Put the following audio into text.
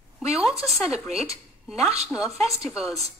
We also celebrate national festivals.